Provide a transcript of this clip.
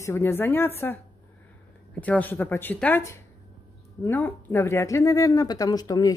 Сегодня заняться. Хотела что-то почитать, но навряд ли, наверное, потому что у меня